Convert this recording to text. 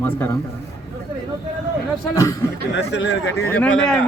నమస్కారం.